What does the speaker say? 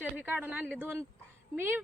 ही काढून आणली दोन मी.